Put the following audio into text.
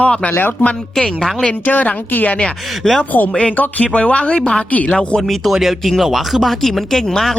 อบนะแล้วมันเก่งทั้ง Ranger ทั้งเกียร์เนี่ย แล้วผมเองก็คิดไว้ว่าเฮ้ยบากิเราควรมีตัวเดียวจริงเหรอวะคือบากิมันเก่งมาก